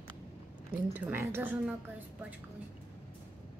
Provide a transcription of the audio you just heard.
In tomato. Даже нога испачкалась.